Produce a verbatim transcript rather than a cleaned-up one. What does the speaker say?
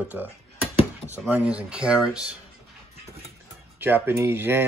With the, some onions and carrots, Japanese yam.